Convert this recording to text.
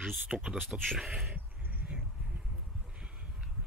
Жестоко достаточно.